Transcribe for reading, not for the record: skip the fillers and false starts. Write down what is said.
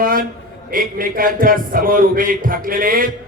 एकमेकांच्या समोर उभे ठाकलेले आहेत.